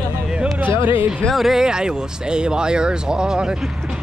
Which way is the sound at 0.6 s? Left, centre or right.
Right.